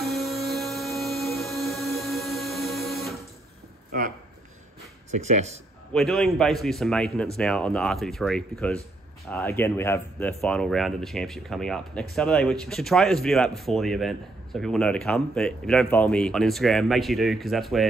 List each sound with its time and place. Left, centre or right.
0.0 s music: centre
5.1 s speech: right
5.9 s speech: centre